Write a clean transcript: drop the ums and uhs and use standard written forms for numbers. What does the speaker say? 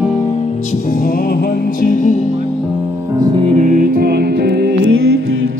초라한 지붕 흐릿한 불빛.